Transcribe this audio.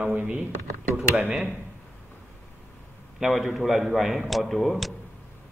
ဝင်ပြီးကြိုးထိုးလိုက်မယ်။ Network ကြိုးထိုးလိုက်ပြီးပါရင် auto။